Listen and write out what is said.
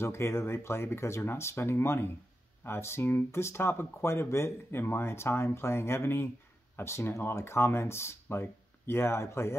Okay that they play because they're not spending money. I've seen this topic quite a bit in my time playing Evony. I've seen it in a lot of comments like, yeah, I play